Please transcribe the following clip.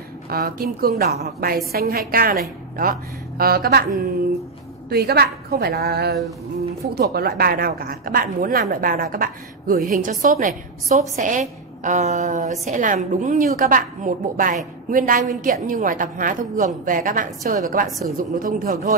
kim cương đỏ hoặc bài xanh 2K này. Đó, các bạn tùy các bạn, không phải là phụ thuộc vào loại bài nào cả. Các bạn muốn làm loại bài nào các bạn gửi hình cho shop này, shop sẽ làm đúng như các bạn một bộ bài nguyên đai nguyên kiện như ngoài tạp hóa thông thường về các bạn chơi và các bạn sử dụng nó thông thường thôi.